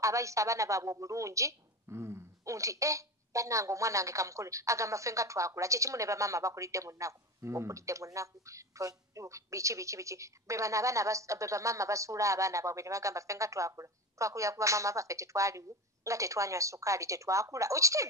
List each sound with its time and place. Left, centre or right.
0.0 s a woman's voice: right